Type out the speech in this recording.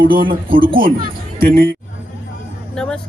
निवडून हुडकून त्यांनी. नमस्कार.